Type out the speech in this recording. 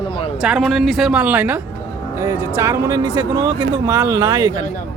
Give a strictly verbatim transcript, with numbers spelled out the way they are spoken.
চার মনের নিচে মাল নাই না? এই যে চার মনের নিচে কোনো কিন্তু মাল নাই এখানে।